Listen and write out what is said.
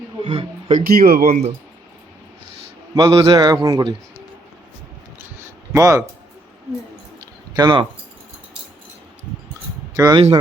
কি করবো বন্ধ? বল, তোকে কাকা ফোন করি, বল। কেন কেন জানিস না?